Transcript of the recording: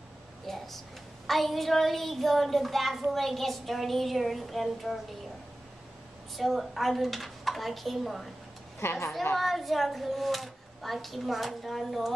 Yes. I usually go in the bathroom and it gets dirtier and dirtier. So I'm a Baikieman. I still have Baikieman.